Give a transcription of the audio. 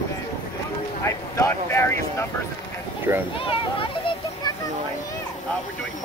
I've done various numbers and Drone. We're doing.